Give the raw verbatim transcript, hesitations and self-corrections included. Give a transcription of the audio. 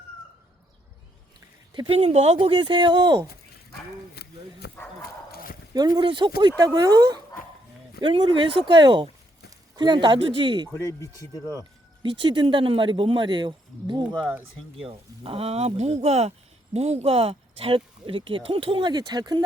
대표님 뭐 하고 계세요? 열무를 솎고 있다고요? 열무를 왜 솎아요? 그냥 놔두지. 그래 밑이 들어. 밑이 든다는 말이 뭔 말이에요? 무. 무가 생겨. 무가 아, 무가 무가 잘 이렇게 통통하게 잘 큰다.